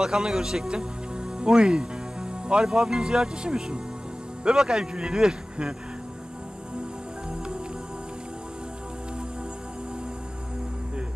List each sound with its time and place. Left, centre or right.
0.0 s speech: centre